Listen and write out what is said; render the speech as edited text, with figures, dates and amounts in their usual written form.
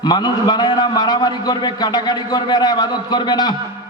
মানুষ বানায় না, মারামারি করবে, কাটাকাটি করবে, আর ইবাদত করবে না।